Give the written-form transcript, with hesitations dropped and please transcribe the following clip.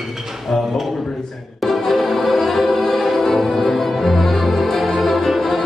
Vote for Bernie Sanders.